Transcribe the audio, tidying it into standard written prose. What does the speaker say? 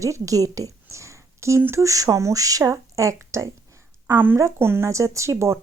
গেটে। কিন্তু সমস্যা একটাই, আমরা কন্যাযাত্রী।